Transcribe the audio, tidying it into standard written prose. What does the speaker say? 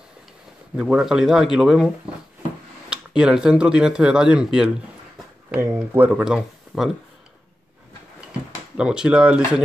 De buena calidad, aquí lo vemos. Y en el centro tiene este detalle en piel, en cuero, perdón, ¿vale? La mochila, el diseño.